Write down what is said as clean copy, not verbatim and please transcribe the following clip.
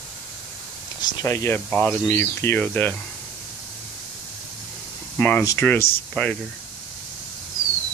Let's try to get a bottom view of the monstrous spider.